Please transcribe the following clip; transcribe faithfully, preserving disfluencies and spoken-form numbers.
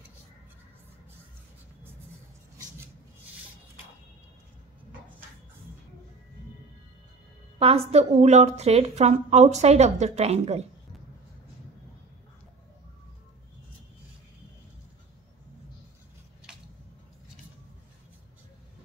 Pass the wool or thread from outside of the triangle.